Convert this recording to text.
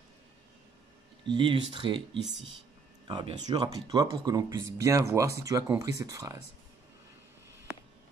L'illustrer ici. Alors bien sûr, applique-toi pour que l'on puisse bien voir si tu as compris cette phrase.